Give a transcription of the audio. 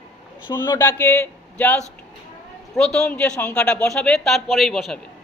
শূন্যটাকে just প্রথম যে সংখ্যাটা বসাবে তারপরেই বসাবে।